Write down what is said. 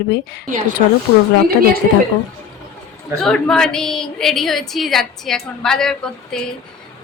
তো চলো পুরো ব্লগটা দেখতে থাকো। Good morning, ready হয়েছি, যাচ্ছি এখন বাজার করতে।